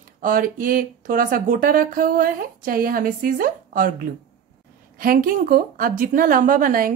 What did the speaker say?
और ये थोड़ा सा गोटा रखा हुआ है, चाहिए हमें सीजर और ग्लू। हैंगिंग को आप जितना लंबा बनाएंगे।